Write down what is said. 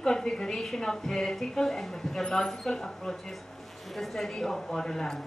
Configuration of theoretical and methodological approaches to the study of Bodoland.